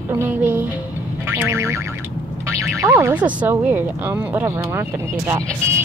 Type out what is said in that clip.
Maybe. Oh, this is so weird. Whatever, I'm not going to do that.